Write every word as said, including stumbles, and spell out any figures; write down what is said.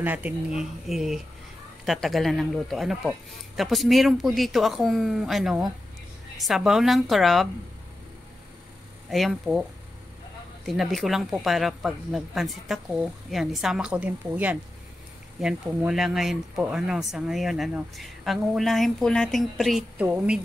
Natin i, i tatagalan ng luto. Ano po. Tapos meron po dito akong ano, sabaw ng crab. Ayan po. Tinabi ko lang po para pag nagpansit ako, yan, isama ko din po yan. Yan po muna ngayon po, ano, sa ngayon, ano. Ang uunahin po nating prito, medyo